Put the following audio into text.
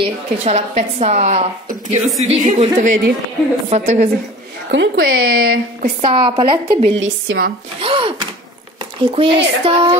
Che c'ha la pezza difficult, vedi? Ho fatto così. Comunque questa palette è bellissima. E questa.